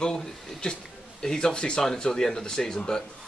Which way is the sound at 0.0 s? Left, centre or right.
Centre.